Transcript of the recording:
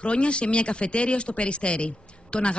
Χρόνια σε μια καφετέρια στο Περιστέρι. Τον